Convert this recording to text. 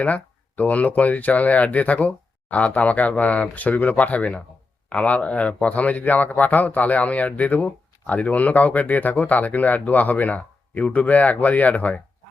না। তো অন্য কোনো যদি চ্যানেলে অ্যাড দিয়ে থাকো আর আমাকে আর ছবিগুলো পাঠাবে না। আমার প্রথমে যদি আমাকে পাঠাও তাহলে আমি অ্যাড দিয়ে দেবো, আর যদি অন্য কাউকে দিয়ে থাকো তাহলে কিন্তু অ্যাড দেওয়া হবে না। ইউটিউবে একবারই অ্যাড হয়।